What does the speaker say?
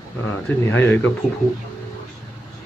啊，这里还有一个瀑布。